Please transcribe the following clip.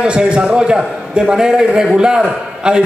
Se desarrolla de manera irregular, a